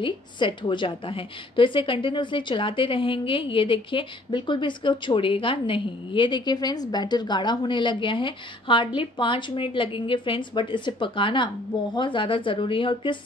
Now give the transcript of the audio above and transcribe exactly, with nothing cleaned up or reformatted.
Set हो जाता है। तो इसे कंटिन्यूसली चलाते रहेंगे। ये देखिए बिल्कुल भी इसको छोड़िएगा नहीं। ये देखिए फ्रेंड्स, बैटर गाढ़ा होने लग गया है। हार्डली पाँच मिनट लगेंगे फ्रेंड्स, बट इसे पकाना बहुत ज़्यादा ज़रूरी है। और किस